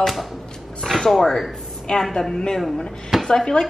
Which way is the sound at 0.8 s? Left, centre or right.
Centre.